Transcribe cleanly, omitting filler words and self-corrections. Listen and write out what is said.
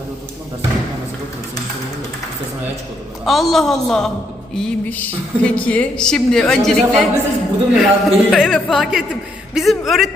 Oturtmam, derse oturmam, masada otururum. Senin sorunun yok. İstersen ayağa çık otur. Allah Allah. İyiymiş. Peki şimdi öncelikle Farkındaysanız burada bile rahat değil. Evet, fark ettim. Bizim öğretmen